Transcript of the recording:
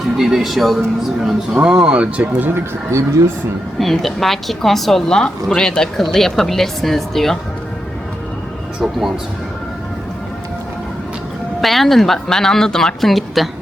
Kilidiyle eşyalarınızı güvende. Aa, çekmeceyi de kilitleyebiliyorsun. Belki konsolla buraya da akıllı yapabilirsiniz diyor. Çok mantıklı. Beğendin, ben anladım, aklın gitti.